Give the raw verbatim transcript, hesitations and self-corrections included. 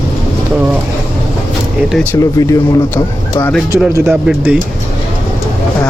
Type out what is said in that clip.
তো এটাই ছিল ভিডিও মূলত। তো আরেক জোড়ার যদি আপডেট দিই।